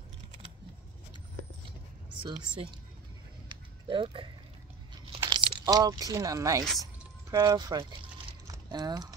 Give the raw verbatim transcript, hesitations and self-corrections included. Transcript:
So see, look, it's all clean and nice, perfect. Uh,